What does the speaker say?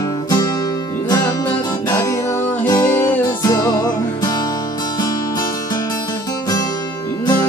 Knock, knock, knocking on heaven's door. Knock.